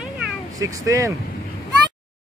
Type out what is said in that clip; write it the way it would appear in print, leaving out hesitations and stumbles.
16.